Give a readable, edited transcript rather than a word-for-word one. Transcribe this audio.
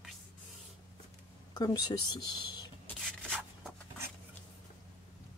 Comme ceci.